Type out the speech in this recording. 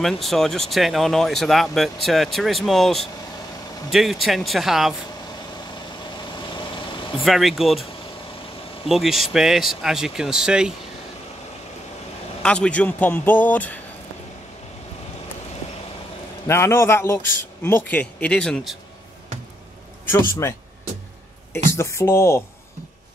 So just take no notice of that, but Turismos do tend to have very good luggage space, as you can see. As we jump on board, now I know that looks mucky, it isn't, trust me, it's the floor.